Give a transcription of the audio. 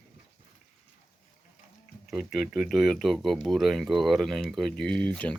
Ту-ту-ту-ту, така буренька, гарненька дівчинка.